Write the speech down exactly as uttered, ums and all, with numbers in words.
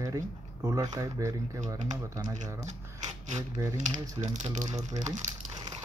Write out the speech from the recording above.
Bearing, roller type bearing के बारे में बताना चाह रहा हूँ। एक बेयरिंग है cylindrical roller bearing.